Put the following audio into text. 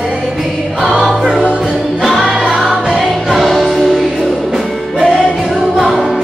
Baby, all through the night I'll make love to you when you want.